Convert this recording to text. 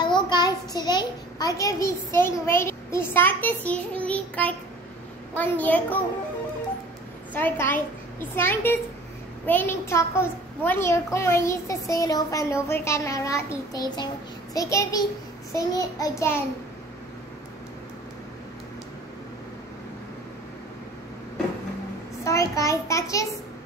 Hello guys, today I'm gonna be singing radio. We sang this usually like 1 year ago. Sorry guys, we sang this Raining Tacos 1 year ago. I used to sing it over and over again a lot these days. So we gonna be singing it again. Sorry guys, that just